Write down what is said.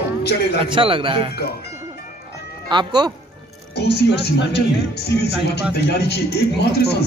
अच्छा लग रहा है आपको? कोसी और सीमांचल में सिविल सेवा की तैयारी की एकमात्र संस्था।